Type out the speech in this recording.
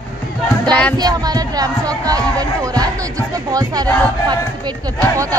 ये हमारा dram shock का इवेंट हो रहा है, तो जिसमें बहुत सारे लोग पार्टिसिपेट करते हैं, बहुत।